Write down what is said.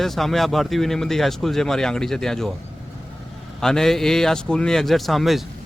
સામે આ ભારતીય વિનય મંદિર હાઈસ્કૂલ છે, મારી આંગળી છે ત્યાં જોવા, અને એ આ સ્કૂલની એક્ઝેક્ટ સામે જ.